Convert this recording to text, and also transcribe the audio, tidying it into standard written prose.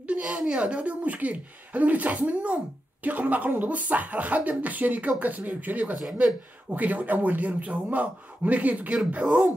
الدنيا هانيه. هذا هو المشكل. هذوك اللي تحت منهم كيقولوا معقولهم بصح راه خدام ديك الشركة وكتبيع وتشري وكتعمل وكيديروا الأموال ديالهم حتى هما، وملي كيربحوهم.